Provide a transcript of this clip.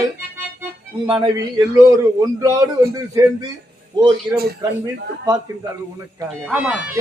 உன் மனைவி எல்லோரும் ஒன்றோடு வந்து சேர்ந்து ஓர் இரவு கண் விழித்து பார்க்கின்றார்கள் உனக்காக. ஆமா.